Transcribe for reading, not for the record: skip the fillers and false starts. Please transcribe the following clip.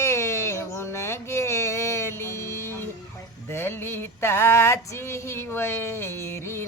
घेऊन गेली दलिताची ही वैरी.